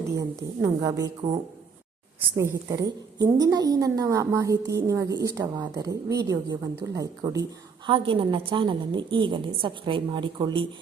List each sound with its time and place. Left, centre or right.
0.2 s a woman's voice: centre
2.6 s a woman's voice: centre